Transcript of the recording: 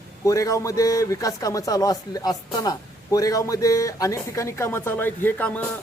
कोरेगावमध्ये विकास कामं चालू असताना कोरेगावमध्ये अनेक ठिकाणी कामं चालू आहेत. हे कामं.